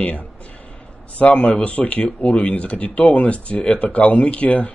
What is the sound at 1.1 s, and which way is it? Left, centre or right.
Speech, left.